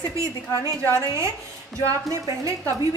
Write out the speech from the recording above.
Recipe दिखाने जा रहे हैं जो आपने पहले कभी भी।